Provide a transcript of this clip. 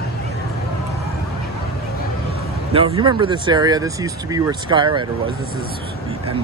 Now, if you remember this area, this used to be where Skyrider was. This is the end